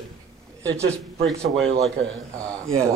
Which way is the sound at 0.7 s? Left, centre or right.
Right.